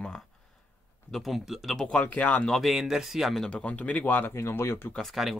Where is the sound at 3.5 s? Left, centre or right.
Left.